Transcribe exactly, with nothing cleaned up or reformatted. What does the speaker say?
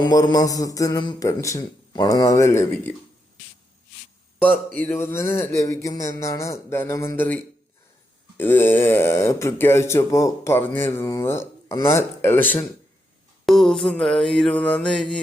November മാസത്തിലും pension മുടങ്ങാതെ ലഭിക്കും. നവംബർ ഇരുപതിന് ലഭിക്കും എന്നാണ് ധനമന്ത്രി പ്രഖ്യാപിച്ചപ്പോൾ പറഞ്ഞിരുന്നത്. എന്നാൽ ഇലക്ഷൻ ദിവസം ഇരുപതാം തീയതി.